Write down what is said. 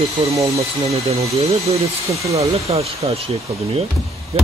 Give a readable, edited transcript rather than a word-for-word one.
Deforme olmasına neden oluyor ve böyle sıkıntılarla karşı karşıya kalınıyor. Ve